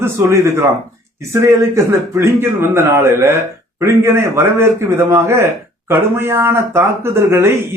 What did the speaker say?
சொல்லியிருக்கிறான். இஸ்ரேலுக்கு அந்த பிளிங்கன் வந்த நாளில பிளிங்கனை வரவேற்கும் விதமாக கடுமையான தாக்குதல்களை